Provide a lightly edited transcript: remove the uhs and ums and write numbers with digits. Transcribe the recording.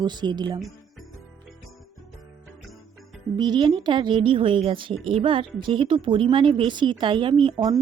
বসিয়ে দিলাম। বিরিয়ানিটা রেডি হয়ে গেছে। এবার যেহেতু পরিমাণে বেশি, তাই আমি অন্য